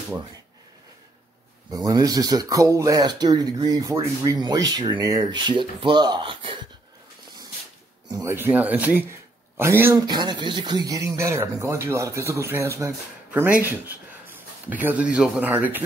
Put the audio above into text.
For me. But when there's just a cold ass 30 degree, 40 degree moisture in the air, shit, fuck. And see, I am kind of physically getting better. I've been going through a lot of physical transformations because of these open heart.